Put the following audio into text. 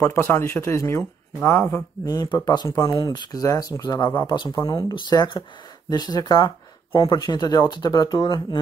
Pode passar uma lixa 3000, lava, limpa, passa um pano úmido se quiser, se não quiser lavar, passa um pano úmido, seca, deixa secar, compra tinta de alta temperatura.